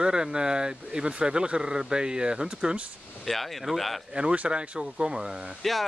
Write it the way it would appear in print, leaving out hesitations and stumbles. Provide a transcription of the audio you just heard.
En ik ben vrijwilliger bij Huntenkunst. Ja, inderdaad. En hoe is dat eigenlijk zo gekomen? Ja,